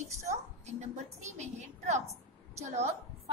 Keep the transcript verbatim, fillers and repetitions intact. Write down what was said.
Rickshaw and number three में है trucks. चलो अब।